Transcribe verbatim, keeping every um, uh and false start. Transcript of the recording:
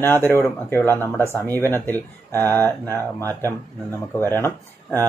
അനാഥരോടും ഒക്കെയുള്ള നമ്മുടെ സമീപനത്തിൽ മാറ്റം നമുക്ക് വരണം.